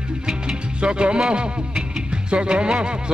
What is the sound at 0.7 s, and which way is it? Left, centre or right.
Music, right.